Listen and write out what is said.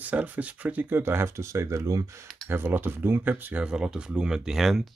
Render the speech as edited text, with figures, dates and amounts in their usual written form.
Itself is pretty good, I have to say. The lume, you have a lot of lume pips, you have a lot of lume at the hand.